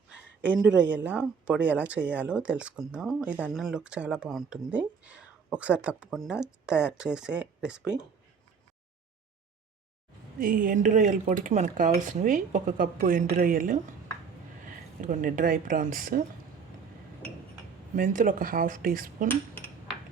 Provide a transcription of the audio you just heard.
ఎండు రొయ్యల పొడి ఎలా చేయాలో తెలుసుకుందాం. ఇది అన్నంలోకి చాలా బాగుంటుంది. ఒకసారి తప్పకుండా తయారు చేసే రెసిపీ. ఈ ఎండు రొయ్యల పొడికి మనకు కావాల్సినవి ఒక కప్పు ఎండు రొయ్యలు, కొన్ని డ్రై ప్రాన్స్, మెంతులు ఒక half tea spoon.